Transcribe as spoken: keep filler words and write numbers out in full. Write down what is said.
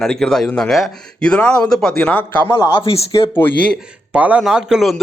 நடிக்கிறதா இருந்தாங்க. இதனால் வந்து பார்த்தீங்கன்னா கமல் ஆஃபீஸுக்கே போய் பல நாட்கள் வந்து.